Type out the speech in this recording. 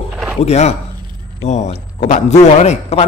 Ôi kìa. Rồi, có bạn rùa đó này, các bạn.